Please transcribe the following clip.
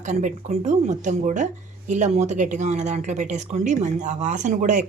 పక్కన పెట్టుకుంటూ మొత్తం కూడా ఇలా మూత గట్టిగా ఉన్న దాంట్లో పెట్టేసుకోండి. ఆ వాసన కూడా.